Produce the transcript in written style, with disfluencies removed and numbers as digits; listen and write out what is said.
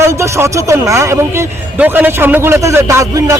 যে সচেতন না এবং কি দোকানের সামনেগুলোতে যে ডাস্টবিন।